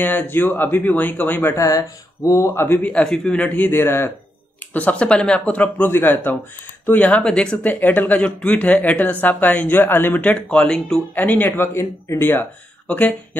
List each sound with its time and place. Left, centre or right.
0.0 s speech: left
1.6 s speech: left
2.8 s speech: centre
4.7 s speech: centre
11.1 s speech: left